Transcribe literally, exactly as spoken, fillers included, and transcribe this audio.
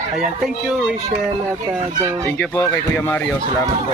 Ayan, thank you Rachel at uh, Don. Thank you po kay Kuya Mario. Salamat po.